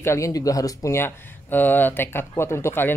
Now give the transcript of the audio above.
Kalian juga harus punya tekad kuat untuk kalian.